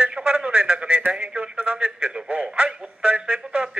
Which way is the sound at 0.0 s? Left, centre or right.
Right.